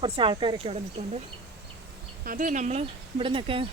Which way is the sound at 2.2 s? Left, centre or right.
Right.